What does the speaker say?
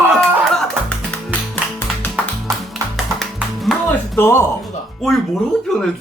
존나 맛있다. 이거다. 이거 뭐라고 표현해?